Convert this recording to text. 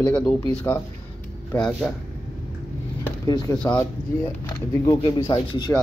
मिलेगा, 2 पीस का पैक है। फिर इसके साथ ये विगो के भी साइड शीशे।